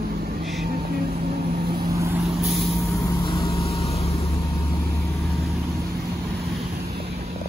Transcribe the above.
Should be.